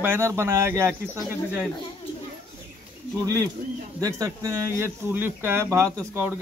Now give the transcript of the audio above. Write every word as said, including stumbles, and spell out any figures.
Banner बनाया गया है, किस तरह का डिजाइन है? टूरलिप देख सकते हैं, ये टूरलिप का है, भारत स्काउट।